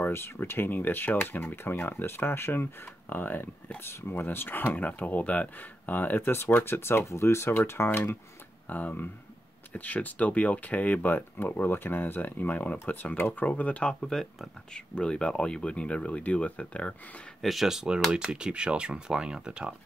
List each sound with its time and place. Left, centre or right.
0.0 s speech: left
8.6 s speech: left
14.1 s speech: centre
15.0 s speech: centre
17.4 s speech: centre